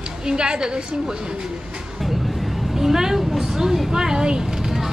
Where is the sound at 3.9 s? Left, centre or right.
Centre.